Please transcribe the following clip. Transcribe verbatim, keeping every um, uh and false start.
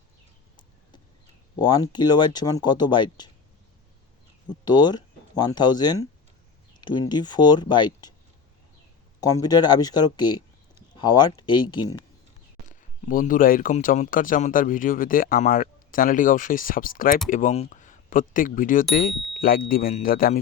One kilobyte সমান কত byte? উত্তর one thousand twenty four byte. Computer আবিষ্কারক কে? Howard Aiken. বন্ধুরা, এরকম চমৎকার চমৎকার ভিডিও পেতে আমার চ্যানেলটিকে অবশ্যই সাবস্ক্রাইব এবং প্রত্যেক ভিডিওতে লাইক দিবেন, যাতে আমি।